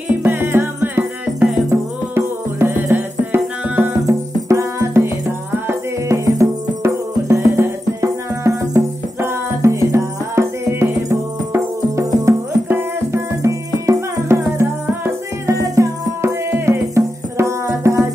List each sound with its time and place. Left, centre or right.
0.2 s music: right
3.8 s music: right